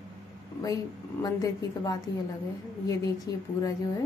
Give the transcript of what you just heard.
भाई मंदिर की तो बात ही अलग है। ये देखिए पूरा जो है।